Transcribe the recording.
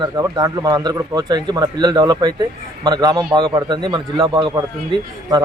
కాబట్టి దాంట్లో మనం అందరూ కూడా ప్రోత్సహించి మన పిల్లలు డెవలప్ అయితే మన గ్రామం బాగుపడుతుంది, మన జిల్లా బాగుపడుతుంది, మన.